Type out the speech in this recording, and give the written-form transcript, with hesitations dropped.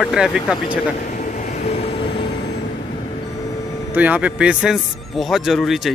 Traffic था पीछे तक, तो यहाँ पे पेशेंस बहुत ज़रूरी चाहिए।